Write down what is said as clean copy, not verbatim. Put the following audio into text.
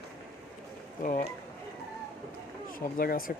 তো সব জায়গায় আজকে।